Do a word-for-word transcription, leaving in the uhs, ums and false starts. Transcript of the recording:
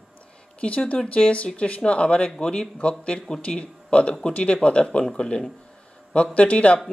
কিছু দূর যেয়ে শ্রীকৃষ্ণ আবার এক গরিব ভক্তের কুটির কুটিরে পদার্পণ করলেন। ভক্তটির।